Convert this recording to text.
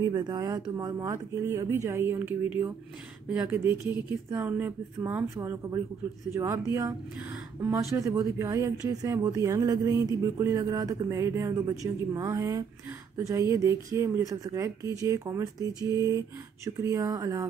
भी बताया। तो मालूमात के लिए अभी जाइए उनकी वीडियो में जाके देखिए कि किस तरह उन्होंने अपने तमाम सवालों का बड़ी खूबसूरती से जवाब दिया। माशाअल्लाह से बहुत ही प्यारी एक्ट्रेस हैं, बहुत ही यंग लग रही थी, बिल्कुल नहीं लग रहा था कि मैरिड हैं और दो बच्चियों की माँ हैं। तो जाइए देखिए, मुझे सब्सक्राइब कीजिए, कमेंट्स दीजिए। शुक्रिया, अल्लाह।